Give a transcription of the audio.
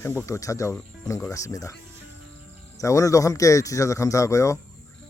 행복도 찾아오는 것 같습니다. 자, 오늘도 함께 해주셔서 감사하고요.